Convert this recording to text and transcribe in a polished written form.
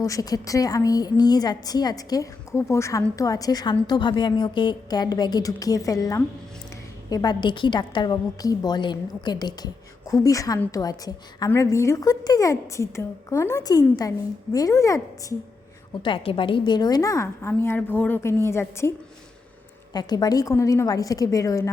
সেক্ষেত্রে আমি নিয়ে যাচ্ছি আজকে। খুব ও শান্ত আছে, শান্তভাবে আমি ওকে ক্যাট ব্যাগে ঢুকিয়ে ফেললাম। এবার দেখি ডাক্তারবাবু কী বলেন ওকে দেখে। খুবই শান্ত আছে। আমরা বেরু করতে যাচ্ছি তো কোনো চিন্তা নেই, বেরু যাচ্ছি। ও তো একেবারেই বেরোয় না, আমি আর ভোর ওকে নিয়ে যাচ্ছি। একেবারেই কোনো দিনও বাড়ি থেকে বেরোয় না।